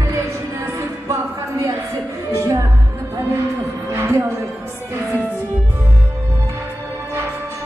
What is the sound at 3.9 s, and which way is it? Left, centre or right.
Music, right.